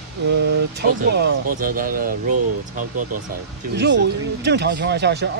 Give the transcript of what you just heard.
超过或者它的肉超过多少？肉正常情况下是。